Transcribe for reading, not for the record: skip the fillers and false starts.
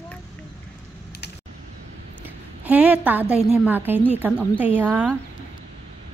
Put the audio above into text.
Hetah daihnem ah keini kan awm daih a.